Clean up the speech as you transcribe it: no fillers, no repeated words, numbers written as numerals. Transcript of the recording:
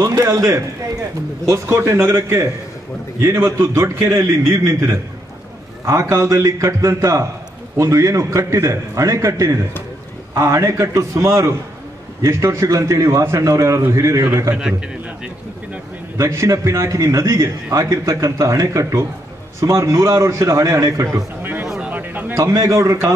ಒಂದೇ ಅಲ್ಲದೆ ಹೊಸಕೋಟೆ ನಗರಕ್ಕೆ ಏನಿವತ್ತು ದೊಡ್ಡ ಕೆರೆಯಲ್ಲಿ ನೀರು ನಿಂತಿದೆ, ಆ ಕಾಲದಲ್ಲಿ ಕಟ್ಟಿದಂತ ಒಂದು ಏನು ಕಟ್ಟಿದೆ, ಅಣೆಕಟ್ಟೇನಿದೆ, ಆ ಅಣೆಕಟ್ಟು ಸುಮಾರು ಎಷ್ಟು ವರ್ಷಗಳಂತೇಳಿ ವಾಸಣ್ಣವರು ಯಾರಾದ್ರು ಹಿರಿಯರು ಹೇಳಬೇಕಾಗ್ತದೆ. ದಕ್ಷಿಣ ಪಿನಾಕಿನಿ ನದಿಗೆ ಹಾಕಿರ್ತಕ್ಕಂಥ ಅಣೆಕಟ್ಟು ಸುಮಾರು ನೂರಾರು ವರ್ಷದ ಹಳೆ ಅಣೆಕಟ್ಟು. ತಮ್ಮೇಗೌಡರ ಕಾಲ.